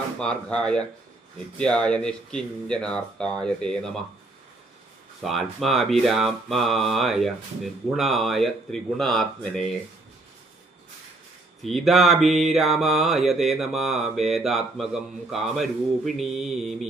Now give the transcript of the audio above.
മാർഗായ നിത്യായ നിഷ്കിഞ്ചനാർത്ഥായ തേ നമഃ. സ്വാത്മാഭിരാമായ നിർഗുണായ ത്രിഗുണാത്മനെ സീതാഭിരാമായ തേ നമ. വേദാത്മകം കാമരൂപിണീ.